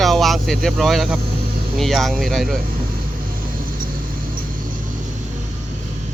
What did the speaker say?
เราวางเสร็จเรียบร้อยแล้วครับ มียางมีอะไรด้วย